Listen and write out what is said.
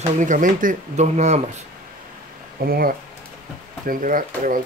Únicamente dos nada más. Vamos a tender a levantar.